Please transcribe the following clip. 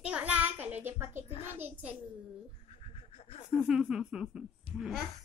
Tengoklah kalau dia pakai tudung dia macam ni.